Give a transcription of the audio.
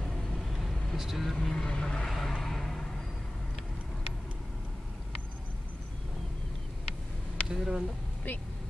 Estoy durmiendo manejando. ¿Estás grabando? Sí.